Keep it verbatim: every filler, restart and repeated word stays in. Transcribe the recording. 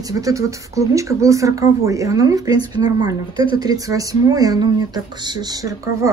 Вот это вот в клубничках было сороковой, и оно мне, в принципе, нормально. Вот это тридцать восьмой, и оно мне так широковато.